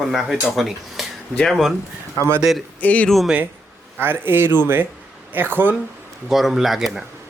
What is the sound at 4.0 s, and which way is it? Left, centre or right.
A man's voice, right.